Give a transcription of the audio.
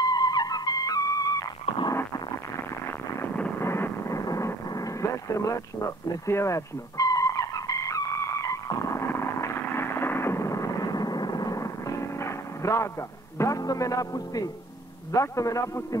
Sve što je mlečno, ne sije večno. Draga, zašto me napusti? Zašto me napusti?